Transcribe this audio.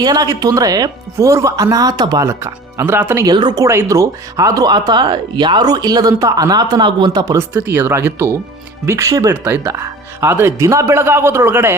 ಏನಾಗಿತ್ತು ಅಂದ್ರೆ, ಓರ್ವ ಅನಾಥ ಬಾಲಕ, ಅಂದ್ರೆ ಆತನಿಗೆ ಎಲ್ಲರೂ ಕೂಡ ಇದ್ರು, ಆದರೂ ಆತ ಯಾರೂ ಇಲ್ಲದಂತ ಅನಾಥನಾಗುವಂತ ಪರಿಸ್ಥಿತಿ ಎದುರಾಗಿತ್ತು. ಭಿಕ್ಷೆ ಬೇಡ್ತಾ ಇದ್ದ. ಆದರೆ ದಿನ ಬೆಳಗಾಗೋದ್ರೊಳಗಡೆ.